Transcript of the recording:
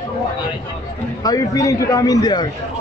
How are you feeling to come in there?